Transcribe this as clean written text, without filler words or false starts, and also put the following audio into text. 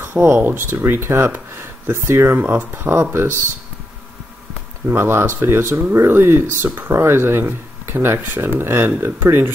Call, just to recap, the theorem of Pappus in my last video. It's a really surprising connection and a pretty